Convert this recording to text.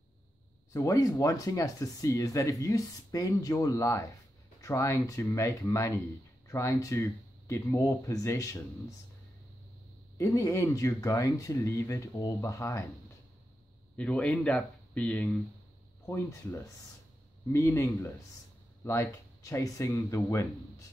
So what he's wanting us to see is that if you spend your life trying to make money, trying to get more possessions, in the end you're going to leave it all behind. It will end up being pointless, meaningless, like chasing the wind.